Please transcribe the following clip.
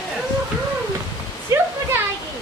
Super Doggy.